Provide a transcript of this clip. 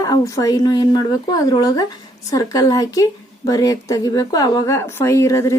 ಅವು ಫೈನು ಏನು ಮಾಡಬೇಕು? ಅದ್ರೊಳಗೆ ಸರ್ಕಲ್ ಹಾಕಿ ಬರೆಯಕ್ಕೆ ತೆಗಿಬೇಕು. ಅವಾಗ ಫೈ ಇರೋದ್ರಿಂದ.